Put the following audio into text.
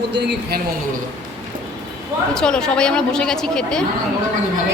মধ্যে নাকি ফ্যান বন্ধ করে দাও। তো চলো সবাই আমরা বসে গেছি খেতে।